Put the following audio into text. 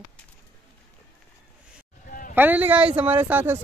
Finally guys हमारे साथ है।